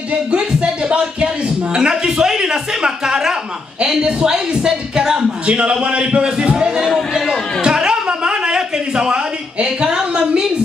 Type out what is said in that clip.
The Greek said about charisma, na Kiswahili nasema karama. And the Swahili said karama. Jina la Bwana lipewe sifa. Praise the name of the Lord. Karama maana yake ni zawadi. Karama means